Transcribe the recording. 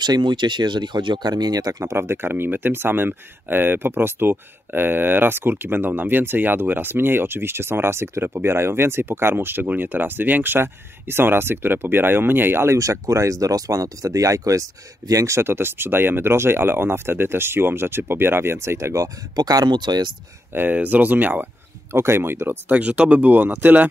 przejmujcie się, jeżeli chodzi o karmienie, tak naprawdę karmimy tym samym, po prostu raz kurki będą nam więcej jadły, raz mniej. Oczywiście są rasy, które pobierają więcej pokarmu, szczególnie te rasy większe, i są rasy, które pobierają mniej, ale już jak kura jest dorosła, no to wtedy jajko jest większe, to też sprzedajemy drożej, ale ona wtedy też siłą rzeczy pobiera więcej tego pokarmu, co jest zrozumiałe. Ok, moi drodzy, także to by było na tyle.